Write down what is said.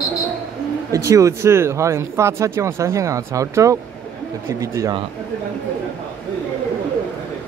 175次花莲发车前往三线港潮州的 PB 自强号。